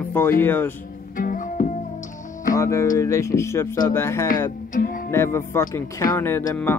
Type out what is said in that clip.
4 years. All the relationships that I had never fucking counted in my